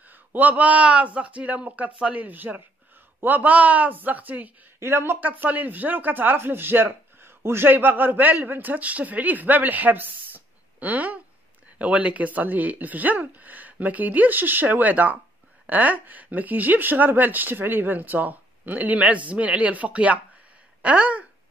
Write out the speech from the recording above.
وباز أختي الا أمك كتصلي الفجر، وباز أختي الا أمك كتصلي الفجر وكتعرف الفجر وجايبه غربال لبنتها تشتف عليه في باب الحبس. هو اللي كيصلي الفجر ما كيديرش الشعوذة، ما كيجيبش غربال تشتف عليه بنته اللي معزمين عليه الفقيه.